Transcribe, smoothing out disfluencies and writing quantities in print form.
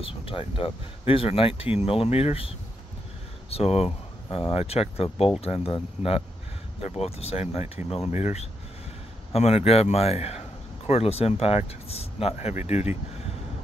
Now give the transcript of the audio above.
This one tightened up. These are 19 millimeters. So I checked the bolt and the nut. They're both the same, 19 millimeters. I'm going to grab my cordless impact. It's not heavy duty.